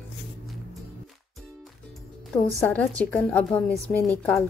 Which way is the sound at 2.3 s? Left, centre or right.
Centre.